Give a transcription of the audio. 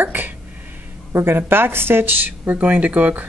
We're going to backstitch, we're going to go